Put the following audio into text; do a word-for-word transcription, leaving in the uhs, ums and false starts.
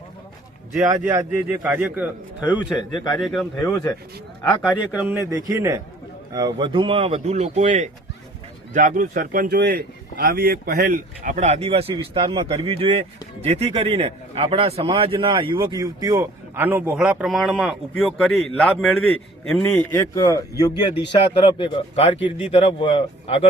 જે આજે આજે જે કાર્ય થયું છે, જે કાર્યક્રમ થયો છે, આ કાર્યક્રમને દેખીને અ, વધુમાં વધુ લોકોએ, જાગૃત સરપંચોએ આવી એક પહેલ આપણા આદિવાસી વિસ્તારમાં કરવી જોઈએ, જેથી કરીને આપણા સમાજના યુવક યુવતીઓ આનો બહોળા પ્રમાણમાં ઉપયોગ કરી લાભ મેળવી એમની એક યોગ્ય દિશા તરફ, એક કારકિર્દી તરફ અ, આગળ.